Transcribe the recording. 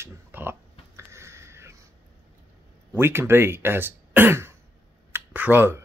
Part. We can be as pro.